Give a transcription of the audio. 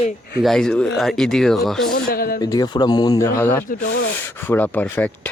Guys, আর এদিকে দেখো, এদিকে পুরা মুন দেখা যায়, পুরা পারফেক্ট।